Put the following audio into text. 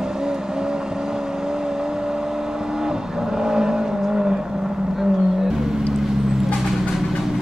(no speech)